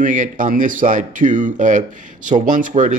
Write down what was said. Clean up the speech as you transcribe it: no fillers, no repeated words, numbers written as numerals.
it on this side too. So 1 squared